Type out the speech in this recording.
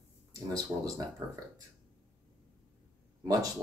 And this world is not perfect. Much